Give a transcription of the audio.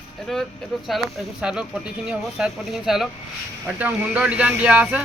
এইটো চাই লওক, এইটো ছাইডৰ পটিখিনি হ'ব, ছাইড পটিখিনি চাই লওক, একদম সুন্দৰ ডিজাইন দিয়া আছে।